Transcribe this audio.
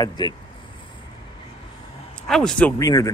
Did. I was still greener than